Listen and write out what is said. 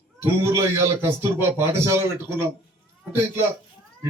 తుంగూరులో ఇవాళ కస్తూర్బా పాఠశాల పెట్టుకున్నాం. అంటే ఇట్లా.